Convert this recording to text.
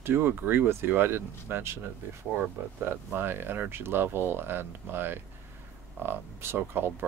Do agree with you. I didn't mention it before, but that my energy level and my so-called